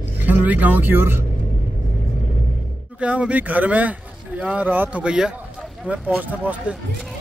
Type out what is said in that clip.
खनौरी गांव की ओर। क्योंकि हम अभी घर में, यहाँ रात हो गई है, मैं पहुँचते पहुँचते।